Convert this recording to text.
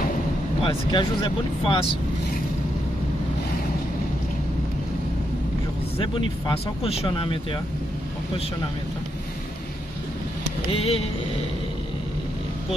Ó, esse aqui é José Bonifácio. José Bonifácio, olha o congestionamento aí, ó. Olha o congestionamento, ó.